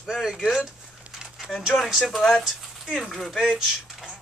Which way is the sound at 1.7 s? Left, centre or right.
Centre.